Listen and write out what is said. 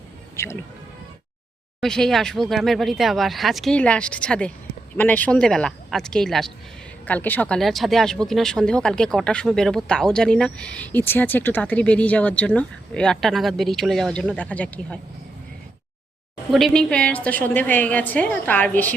চলো সেই আসবো গ্রামের বাড়িতে আবার। আজকেই লাস্ট ছাদে, মানে সন্ধেবেলা আজকেই লাস্ট। কালকে সকালে আর ছাদে আসবো কিনা সন্দেহ, কালকে কটার সময় বেরোবো তাও জানি না। ইচ্ছে আছে একটু তাড়াতাড়ি বেরিয়ে যাওয়ার জন্য, ওই 8টা নাগাদ বেরিয়ে চলে যাওয়ার জন্য, দেখা যাক কী হয়। Good evening friends, তো সন্ধে হয়ে গেছে, তো আর বেশি।